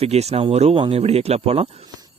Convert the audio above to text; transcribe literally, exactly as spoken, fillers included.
நோட்டிஃபிகேஷனாக வரும். வாங்க, வீடியோக்குள்ள போகலாம்.